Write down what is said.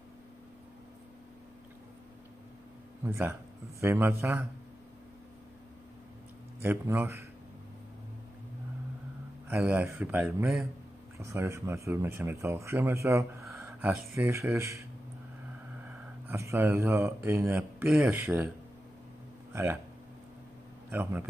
Μετά βήματα, ύπνος, καρδιακή παλμή, το φορέσιμο του με το οξύμετρο, ασκήσεις. Αυτό εδώ είναι πίεση. Αλλά έχουμε.